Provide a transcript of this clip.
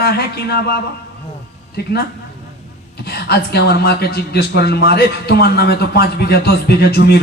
হ্যাঁ কি না বাবা? ঠিক না? আজকে আমার মাকে জিজ্ঞেস করেন, মারে তোমার নামে তো 5 বিঘা 10 বিঘা জমি।